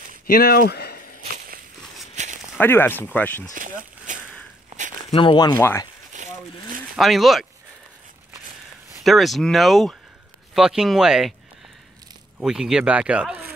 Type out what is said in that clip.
You know, I do have some questions. Yeah. Number one, why? Why are we doing this? I mean, look, there is no fucking way we can get back up.